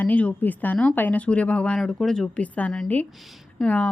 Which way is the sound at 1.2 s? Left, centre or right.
Left.